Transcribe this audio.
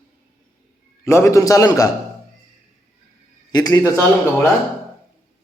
लॉबीतून चालन का? इथली इथं चालन का बोळा?